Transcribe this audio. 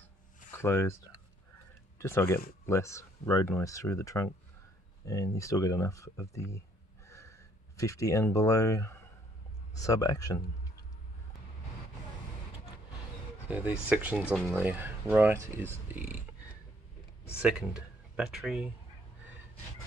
Closed, just so I get less road noise through the trunk, and you still get enough of the 50 and below sub action. So these sections on the right is the second battery.